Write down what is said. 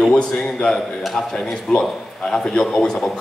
You were saying that I have Chinese blood. I have a joke always about.